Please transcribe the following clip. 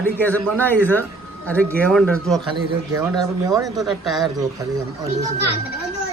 ગાડી કે છે બનાવી છે. અરે ગેવંડર જો ખાલી, ગેવંડર આપણે મેવાડે તો ટાયર જો ખાલી આમ અલગ.